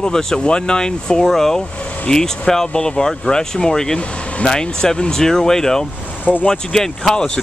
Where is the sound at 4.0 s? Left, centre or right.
Left.